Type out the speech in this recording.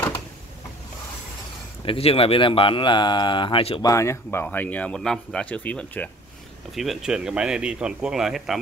Đấy, cái chiếc này bên em bán là 2,3 triệu nhé, bảo hành 1 năm, giá chữa phí vận chuyển. Phí vận chuyển cái máy này đi toàn quốc là hết 80.